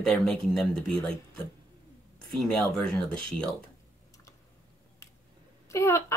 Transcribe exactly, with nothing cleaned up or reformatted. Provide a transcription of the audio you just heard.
They're making them to be like the female version of the Shield. Yeah.